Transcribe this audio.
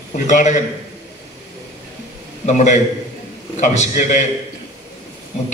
ഉദ്ഘാടകൻ നമ്മുടെ കവിശികയുടെ.